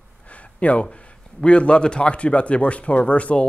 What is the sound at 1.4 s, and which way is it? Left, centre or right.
Speech, left.